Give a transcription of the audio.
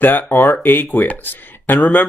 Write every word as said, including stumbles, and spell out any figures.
that are aqueous. And remember,